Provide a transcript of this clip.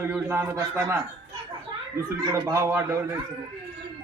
योजना आणत असताना दुसरीकडे भाव वाढवले.